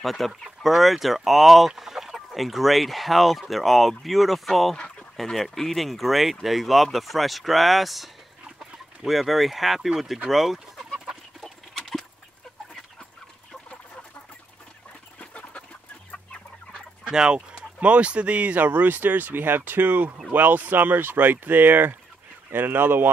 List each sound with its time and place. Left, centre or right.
0.0 s speech: centre
11.4 s chicken: centre
15.1 s chicken: left
17.1 s speech: centre
17.7 s speech: right